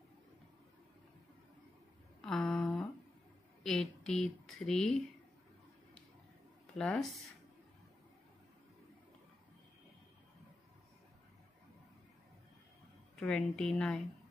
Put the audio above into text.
83 plus 29.